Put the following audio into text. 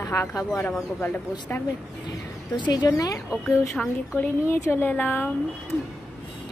হাওয়া খাবো আর আমার গোপালটা বসে থাকবে, তো সেই জন্যে ওকেও সঙ্গে করে নিয়ে চলে এলাম।